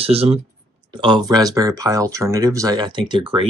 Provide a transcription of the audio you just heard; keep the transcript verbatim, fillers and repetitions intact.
Of Raspberry Pi alternatives. I, I think they're great.